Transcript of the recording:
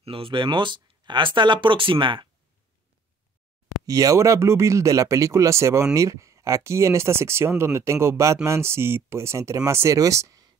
Nos vemos hasta la próxima. Y ahora Blue Beetle de la película se va a unir aquí en esta sección donde tengo Batman y pues entre más héroes.